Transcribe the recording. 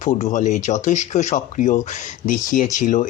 ফুটবলে যথেষ্ট সক্রিয় দেখিয়েছিল।